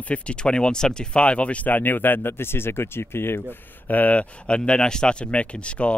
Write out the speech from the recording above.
50, 21, 75. Obviously, I knew then that this is a good GPU. Yep. And then I started making score.